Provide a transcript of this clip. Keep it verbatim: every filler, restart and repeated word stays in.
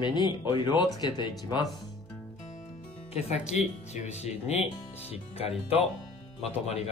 めにオイルをつけていきます。毛先中心にしっかりとまとまりが